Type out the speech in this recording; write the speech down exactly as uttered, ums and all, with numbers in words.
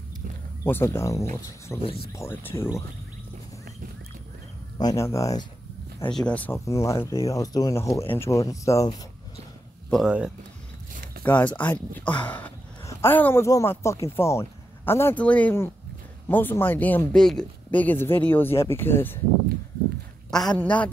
What's up, Diamond Wolves? So this is part two. Right now, guys, as you guys saw from the last video, I was doing the whole intro and stuff. But, guys, I, uh, I don't know what's wrong with my fucking phone. I'm not deleting most of my damn big, biggest videos yet because I have not.